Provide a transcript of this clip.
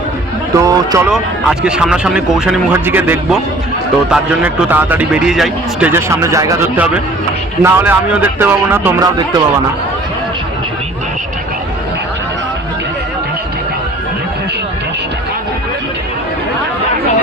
তো চলো আজকে সামনাসামনি কৌশানী মুখার্জিকে দেখবো, তো তার জন্য একটু তাড়াতাড়ি বেরিয়ে যাই, স্টেজের সামনে জায়গা ধরতে হবে, না হলে আমিও দেখতে পাবো না, তোমরাও দেখতে পাবো না।